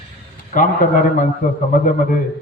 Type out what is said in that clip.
काम करणारी माणसं समाजामध्ये.